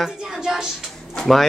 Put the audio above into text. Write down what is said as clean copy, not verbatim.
Sit down, Josh. Maya.